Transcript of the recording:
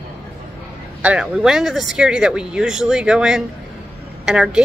I don't know. We went into the security that we usually go in, and our gate